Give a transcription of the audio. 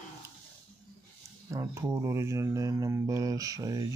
ټول اوریجنل دی، نمبر.